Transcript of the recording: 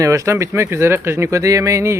Yavaştan bitmek üzere. Kıjniko da yemeğini.